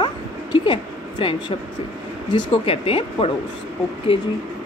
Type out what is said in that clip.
ठीक है, फ्रेंच शब्द से, जिसको कहते हैं पड़ोस। ओके जी।